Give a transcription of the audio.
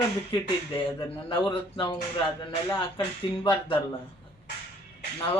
ಬಿಚ್ಚಿಟ್ಟಿದ್ದೆ ಅದನ್ನು, ನವರತ್ನ ಉಂಗುರ ಅದನ್ನೆಲ್ಲ ಹಾಕೊಂಡು ತಿನ್ನಬಾರ್ದಲ್ಲ. ನವ.